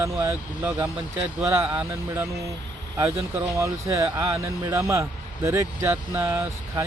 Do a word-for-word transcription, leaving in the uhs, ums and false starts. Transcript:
આ ગુંદલાવ ગ્રામ પંચાયત દ્વારા આનંદ મેળાનું આયોજન કરવામાં આવેલું છે. આ આનંદ મેળામાં દરેક જાતના ખાણી.